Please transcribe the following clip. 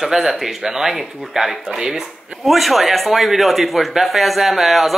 A vezetésben, na megint turkál itt a Davis. Úgyhogy ezt a mai videót itt most befejezem, az